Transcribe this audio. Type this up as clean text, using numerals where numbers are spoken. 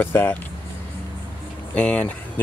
With that. And